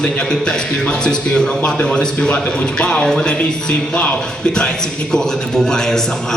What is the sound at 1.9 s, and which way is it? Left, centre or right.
Speech, centre.